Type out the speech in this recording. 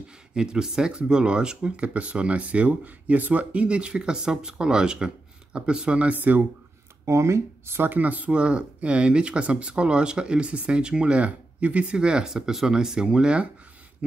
Entre o sexo biológico que a pessoa nasceu e a sua identificação psicológica. A pessoa nasceu homem, só que na sua identificação psicológica ele se sente mulher. E vice-versa, a pessoa nasceu mulher,